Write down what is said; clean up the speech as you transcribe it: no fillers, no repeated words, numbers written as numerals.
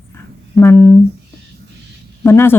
มันน่าส